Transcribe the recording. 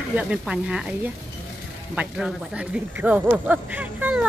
វាអត់មានបញ្ហាអីទេមិនបាច់រើបាច់អី Go. Hello.